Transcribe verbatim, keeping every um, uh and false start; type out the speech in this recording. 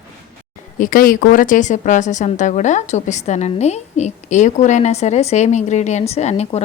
ఇక ఈ కూర చేసే ప్రాసెస్ అంతా కూడా చూపిస్తానండి. ఏ కూర అయినా సరే సేమ్ ఇంగ్రీడియంట్స్ అన్ని కూర.